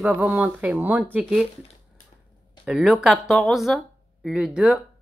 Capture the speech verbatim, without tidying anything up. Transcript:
Je vais vous montrer mon ticket. Le quatorze, le deux.